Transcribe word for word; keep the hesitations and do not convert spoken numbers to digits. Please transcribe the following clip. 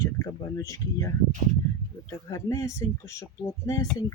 Дівчатка, баночки я отак гарнесенько, щоб плотнесенько.